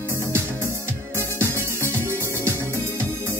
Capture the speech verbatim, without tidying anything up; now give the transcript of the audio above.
(no speech)